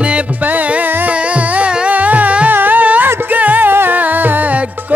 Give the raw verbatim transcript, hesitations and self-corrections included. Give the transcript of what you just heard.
پے گئے۔